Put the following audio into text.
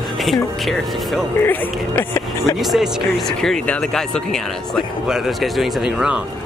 I don't care if you film, I like it. When you say security, security, now the guy's looking at us like, what are those guys doing something wrong?